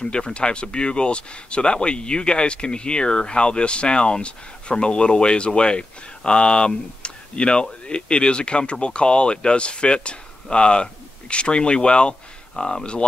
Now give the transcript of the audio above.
Different types of bugles, so that way you guys can hear how this sounds from a little ways away. You know, it is a comfortable call. It does fit extremely well. There's a lot.